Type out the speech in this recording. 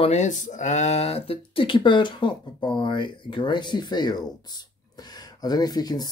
One is the Dickiebird Hop by Gracie Fields. I don't know if you can